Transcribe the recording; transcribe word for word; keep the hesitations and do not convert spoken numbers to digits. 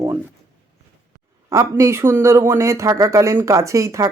আপনি সুন্দরবনে থাকাকালীন কাছেই থাকা।